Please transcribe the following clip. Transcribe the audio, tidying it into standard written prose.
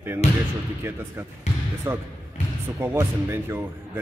Tai norėčiau tikėtis, kad tiesiog sukovosim bent jau.